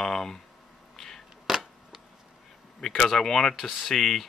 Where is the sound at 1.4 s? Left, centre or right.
Centre.